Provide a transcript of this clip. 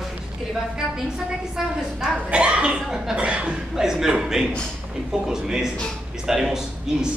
Acredito que ele vai ficar tenso até que saia o resultado da investigação. Mas, meu bem, em poucos meses estaremos.